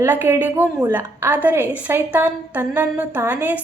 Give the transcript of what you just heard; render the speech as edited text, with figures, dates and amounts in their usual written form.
ಎಲ್ಲ ಕೇಡಿಗೂ ಮೂಲ. ಆದರೆ ಸೈತಾನ್ ತನ್ನನ್ನು ತಾನೇ.